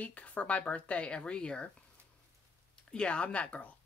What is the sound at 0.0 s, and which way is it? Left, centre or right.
Speech, left.